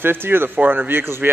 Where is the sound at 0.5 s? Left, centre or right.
Right.